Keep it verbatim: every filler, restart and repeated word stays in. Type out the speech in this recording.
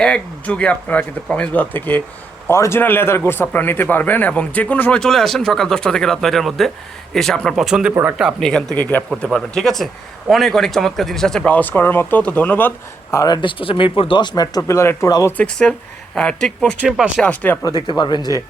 এক যুগে আপনারা কিন্তু প্রমিস বাজার থেকে original leather goods আপনারা নিতে পারবেন এবং যে কোনো সময় চলে আসেন সকাল দশটা থেকে রাত নয়টার মধ্যে এসে আপনার পছন্দের প্রোডাক্টটা আপনি এখান থেকে গ্র্যাব করতে পারবেন, ঠিক আছে? অনেক অনেক চমৎকার জিনিস আছে ব্রাউজ করার মতো। তো ধন্যবাদ। আর অ্যাড্রেসটা হচ্ছে মিরপুর দশ, মেট্রো পিলারের টু ডাবল সিক্সের ঠিক পশ্চিম পাশে আসলে আপনারা দেখতে পারবেন যে।